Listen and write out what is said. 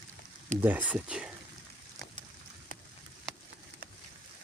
10.